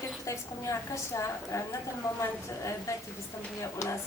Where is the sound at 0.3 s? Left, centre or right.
Left.